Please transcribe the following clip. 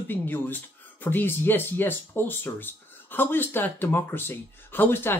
Being used for these yes, yes posters. How is that democracy? How is that?